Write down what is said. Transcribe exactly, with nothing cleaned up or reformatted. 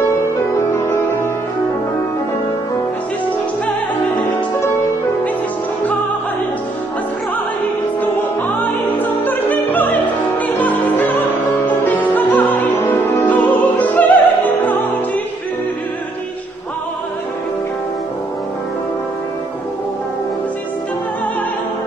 Es ist schon spät, es ist schon kalt, was reitst du einsam durch den Wald? Der Wald ist lang, du bist allein, du schöne Braut, ich führ dich heim. Groß ist der Berg.